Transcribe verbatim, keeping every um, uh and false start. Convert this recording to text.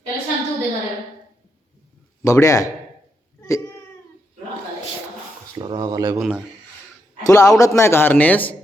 त्याला शांत होऊ दे जरा वेळ. बबड्या, ए, राग आलाय त्याला. कसला राग आलाय बघ ना. तुला. आवडत नाही का हार्नेस?